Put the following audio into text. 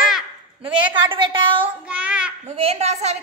నువ్వే కార్డు పెట్టావు? నువ్వేం రాసావు?